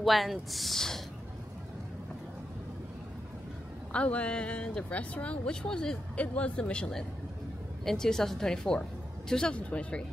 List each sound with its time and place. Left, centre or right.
0.0 s speech: centre
3.9 s speech: centre